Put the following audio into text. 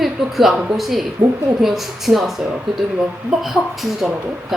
또 그 암꽃이 못 보고 그냥 훅 지나갔어요. 그랬더니 막 구르더라고요.